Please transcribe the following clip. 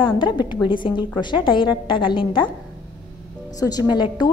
ಅಂದರೆ ಬಿಟ್ಬಿಡಿ single crochet. ಡೈರೆಕ್ಟಾಗಿ ಅಲ್ಲಿಂದ ಸೂಜಿ ಮೇಲೆ 2.